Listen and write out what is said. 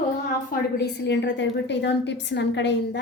Of ಮಾಡಿಬಿಡಿ cylinder. ದಯವಿಟ್ಟು ಇದೊಂದು ಟಿಪ್ಸ್ ನನ್ನ ಕಡೆಯಿಂದ.